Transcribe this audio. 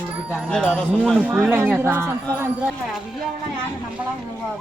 3 பிள்ளைங்க தான்.